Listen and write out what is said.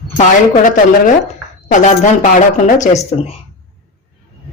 Oil కూడా తొందరగా పదార్థాన్ని పాడవకుండా చేస్తుంది.